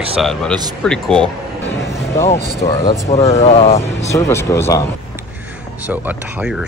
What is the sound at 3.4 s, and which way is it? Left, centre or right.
Speech, left.